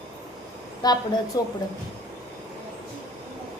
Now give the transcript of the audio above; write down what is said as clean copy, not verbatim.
कापड चोपड.